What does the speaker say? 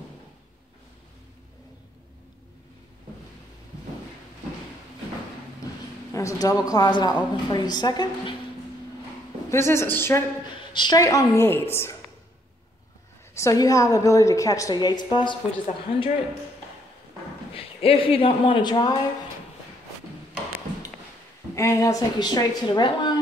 There's a double closet I'll open for you in a second. This is straight on Yates. So you have the ability to catch the Yates bus, which is 100. If you don't want to drive, and it'll take you straight to the red line.